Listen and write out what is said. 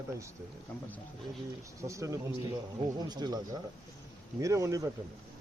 కేటాయిస్తే ఇది sustainable home stay లాగా మీరే వండి పెట్టండి.